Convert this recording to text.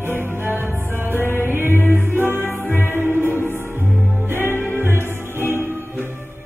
If that's all there is, my friends, then let's keep.